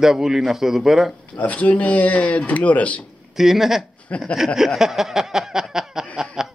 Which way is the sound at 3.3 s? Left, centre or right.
Centre.